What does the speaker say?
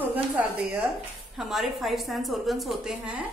Organs are there. हमारे 5 sense organs होते हैं।